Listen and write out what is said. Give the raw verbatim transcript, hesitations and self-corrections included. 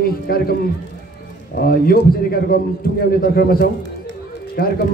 कार्यक्रम यो औपचारिक कार्यक्रम टुङ्ग्याउने तर्खरमा छौँ। कार्यक्रम।